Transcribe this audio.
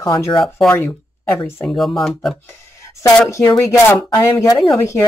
Conjure up for you every single month. So here we go. I am getting over here.